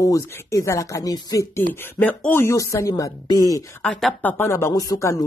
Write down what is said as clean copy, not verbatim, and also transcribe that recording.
Ezalaka na effet te. Mais oyo osali mabe, ata papa na bango soki.